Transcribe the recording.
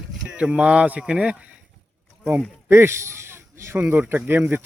একটা মাছ এখানে এবং বেশ সুন্দর একটা গেম দিচ্ছে।